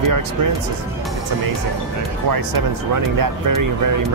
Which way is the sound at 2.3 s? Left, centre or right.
Right.